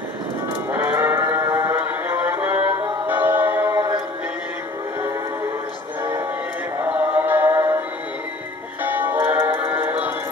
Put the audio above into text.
Voglio donarti queste mie mani.